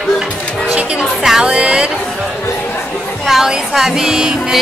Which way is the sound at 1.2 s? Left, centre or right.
Centre.